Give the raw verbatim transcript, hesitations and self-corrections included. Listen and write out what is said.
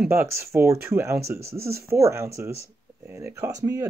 Bucks for two ounces. This is four ounces, and it cost me a